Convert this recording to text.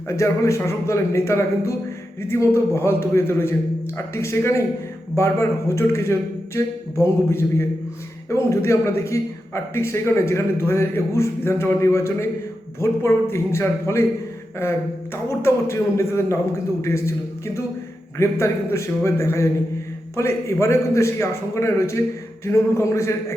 আর যার ফলে শাসক দলের নেতারা কিন্তু রীতিমতো বহাল তবিয়তে রয়েছে। আর ঠিক সেখানেই বারবার হোঁচট খেতে হচ্ছে বঙ্গ বিজেপিকে। এবং যদি আমরা দেখি, আর ঠিক সেই কারণে যেখানে 2021 বিধানসভা নির্বাচনে ভোট পরবর্তী হিংসার ফলে তাবড় তাবড় তৃণমূল নেতাদের নাম কিন্তু উঠে এসেছিলো, কিন্তু গ্রেপ্তারি কিন্তু সেভাবে দেখা যায়নি। ফলে এবারেও কিন্তু সেই আশঙ্কাটা রয়েছে তৃণমূল কংগ্রেসের।